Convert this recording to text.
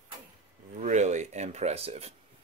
Really impressive.